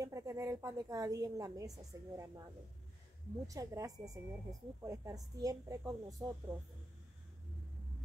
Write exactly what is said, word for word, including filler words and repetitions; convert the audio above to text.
Siempre tener el pan de cada día en la mesa, Señor amado. Muchas gracias, Señor Jesús, por estar siempre con nosotros.